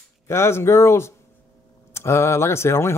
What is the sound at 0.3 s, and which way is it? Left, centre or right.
Speech, left.